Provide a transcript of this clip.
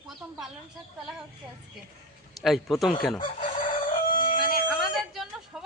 প্রথম পালং শাক তোলা হচ্ছে আজকে। এই প্রথম কেন? মানে আমাদের জন্য।